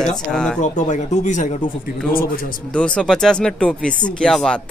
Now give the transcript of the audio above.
और अंदर crop top आएगा, 2 पीस आएगा 250 में, 250 में। 250 में 2 पीस, क्या बात।